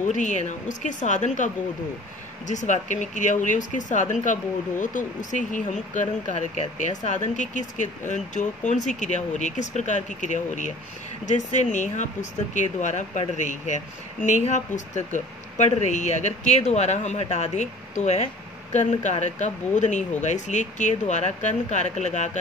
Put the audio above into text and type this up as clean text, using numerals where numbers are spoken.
रही है ना, उसके साधन का बोध हो। जिस वाक्य में क्रिया हो रही है उसके साधन का बोध हो तो उसे ही हम करण कारक कहते हैं। साधन के किसके जो कौन सी क्रिया हो रही है, किस प्रकार की क्रिया हो रही है। जैसे नेहा पुस्तक के द्वारा पढ़ रही है, नेहा पुस्तक पढ़ रही है, अगर के द्वारा हम हटा दें तो वह कर्ण कारक का बोध नहीं होगा, इसलिए के द्वारा कर्ण कारक लगाकर।